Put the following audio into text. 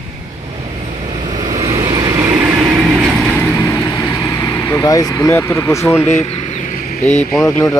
তো গাইস, বুনিয়াদপুর কুশমন্ডি এই 15 কিলোমিটার।